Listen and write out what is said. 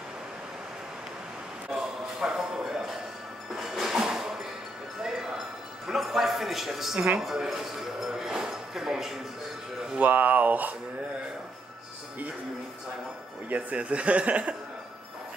It's quite popular, yeah. We're not quite finished yet. There's still the pinball machines. Wow. Yeah. This is something pretty unique for Taiwan. Yes.